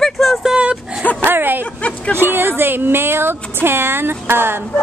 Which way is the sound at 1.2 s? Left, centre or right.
Right.